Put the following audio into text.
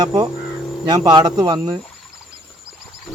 അപ്പോൾ ഞാൻ പാടത്ത് വന്ന്.